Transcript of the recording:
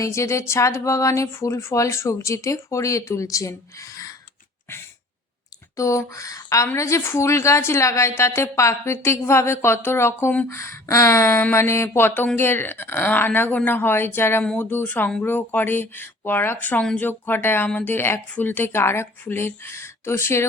নিজেদের ছাদ বাগানে ফুল ফল সবজিতে ভরিয়ে তুলছেন। তো আমরা যে ফুল গাছ লাগাই তাতে প্রাকৃতিকভাবে কত রকম মানে পতঙ্গের আনাগোনা হয়, যারা মধু সংগ্রহ করে, পরাগ সংযোগ ঘটায় আমাদের এক ফুল থেকে আর এক ফুলের। তো।